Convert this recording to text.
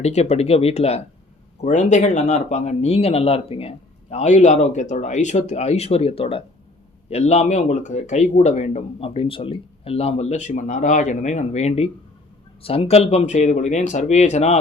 படிக்க படிக்க வீட்டில் குழந்தைகள் நல்லா இருப்பாங்க, நீங்கள் நல்லா இருப்பீங்க. ஆயுள் ஆரோக்கியத்தோட ஐஸ்வர்யத்தோட எல்லாமே உங்களுக்கு கைகூட வேண்டும் அப்படின்னு சொல்லி எல்லாம் வல்ல ஸ்ரீமன் நாராயணனை நான் வேண்டி சங்கல்பம் செய்து கொள்கிறேன். சர்வே ஜனா.